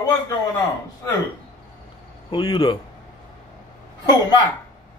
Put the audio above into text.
What's going on? Shoot. Who you though? Who am I?